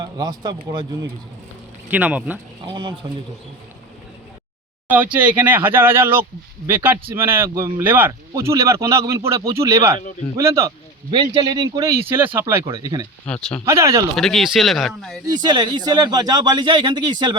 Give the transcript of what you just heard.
রাস্তা করার জন্য গেছিলাম। কি নাম আপনার? আমার নাম সঞ্জয় চক্রবর্তী। হচ্ছে এখানে হাজার হাজার লোক বেকার, মানে লেবার, প্রচুর লেবার, কোন্দা গোবিন্দপুরে প্রচুর লেবার, বুঝলেন তো? বেলচা লিডিং করে ইসিএল সাপ্লাই করে এখানে। হাজার হাজার লোক। এটা কি ইসিএল ঘাট? ইসিএল এর যা বালি যায় এখান থেকে ইসিএল।